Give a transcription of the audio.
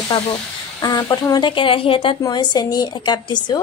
পাব। প্ৰথমতে কেৰাহী এটাত মই চেনি একাপ দিছোঁ।